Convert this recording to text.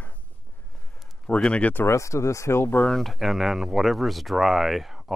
We're gonna get the rest of this hill burned, and then whatever's dry,